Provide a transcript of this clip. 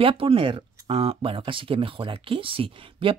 Voy a poner, bueno, casi que mejor aquí, sí. Voy a